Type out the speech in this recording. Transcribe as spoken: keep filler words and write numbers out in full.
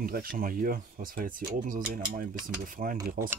Direkt schon mal hier, was wir jetzt hier oben so sehen, einmal ein bisschen befreien, hier raus.